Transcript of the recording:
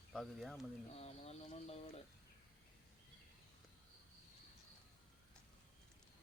പകുതി ആമ തിന്നും. ആമ നല്ലോണം ഉണ്ടാവും അവിടെ.